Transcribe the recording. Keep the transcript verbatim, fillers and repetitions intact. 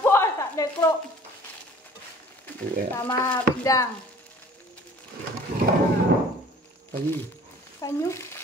Wah, tak deklok. Sama pindang. Banyu. Banyu.